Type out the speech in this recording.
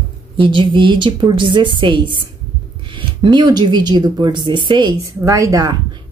E divide por 16. 1000 dividido por 16 vai dar